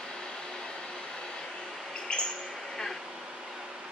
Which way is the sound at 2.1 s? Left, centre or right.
Left.